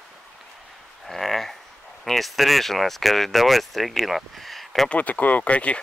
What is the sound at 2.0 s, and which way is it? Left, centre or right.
Speech, centre.